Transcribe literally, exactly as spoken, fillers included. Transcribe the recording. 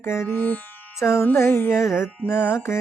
సౌందర్యరత్నాకరి.